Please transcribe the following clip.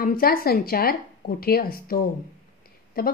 आमचा संचार कुठे असतो? तर बघा.